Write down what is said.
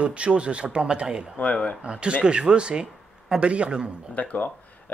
D'autres choses sur le plan matériel. Ouais. Hein, tout ce que je veux, c'est embellir le monde. D'accord.